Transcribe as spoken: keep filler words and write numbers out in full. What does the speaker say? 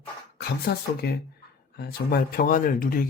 감사 속에 정말 평안을 누리게.